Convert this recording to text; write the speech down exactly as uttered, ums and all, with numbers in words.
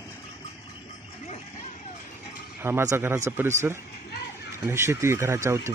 हा माझा घराचा परिसर आणि शेती घराच्या अवती.